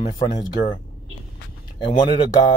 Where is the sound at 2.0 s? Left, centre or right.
Centre.